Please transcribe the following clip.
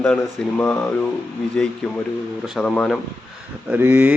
എന്താണ് സിനിമ ഒരു വിജയിക്കും, ഒരു 100% ഒരു.